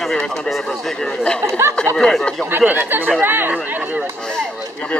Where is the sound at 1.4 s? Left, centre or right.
Right.